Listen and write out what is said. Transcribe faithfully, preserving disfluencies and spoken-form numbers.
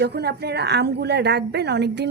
যখন আপনারা আমগুলা রাখবেন অনেকদিন।